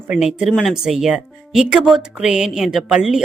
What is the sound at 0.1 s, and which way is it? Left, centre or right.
A woman's voice, centre.